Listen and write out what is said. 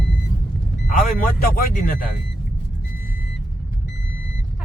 આવી મોજ તો કોઈ દી નથી આવી.